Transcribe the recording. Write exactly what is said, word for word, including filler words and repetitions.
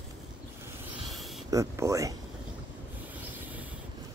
Good boy.